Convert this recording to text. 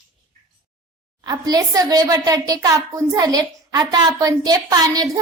आपले सगळे बटाटे कापून झालेत. आता आपण ते पाण्यात.